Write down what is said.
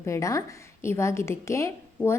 ಬೇಡ. ಇವಾಗ ಇದಕ್ಕೆ.